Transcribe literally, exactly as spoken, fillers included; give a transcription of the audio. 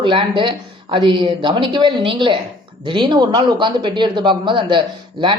Land, அது கவனிக்கவே இல்லை. நீங்களே திடீர்னு ஒரு நாள் உட்காந்து பெட்டி எடுத்து பார்க்கும்போது அந்த லேண்ட்.